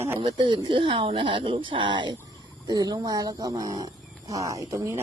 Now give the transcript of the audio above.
มาตื่นคือเฮานะคะกับลูกชาย ตื่นลงมาแล้วก็มาถ่ายตรงนี้นะ